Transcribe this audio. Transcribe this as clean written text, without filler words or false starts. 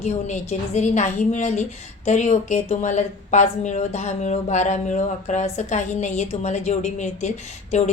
घेऊन यायची. आणि जरी नाही मिळाली तरी ओके, तुम्हाला 5 मिळो, 10 मिळो, 12 मिळो, 11 असं काही नाही आहे, तुम्हाला जेवढी मिळतील तेवढी.